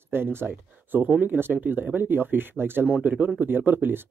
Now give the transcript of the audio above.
Spawning site. So homing instinct is the ability of fish like salmon to return to their birthplace.